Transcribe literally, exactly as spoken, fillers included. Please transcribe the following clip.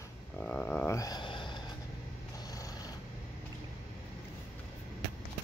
Uh...